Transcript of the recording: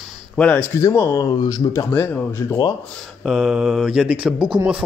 Voilà, excusez-moi, hein, je me permets, j'ai le droit. Il y a des clubs beaucoup moins forts.